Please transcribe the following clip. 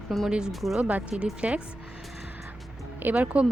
মরিচ গুঁড়ো বা চিলি ফ্লেক্স। এবার খুব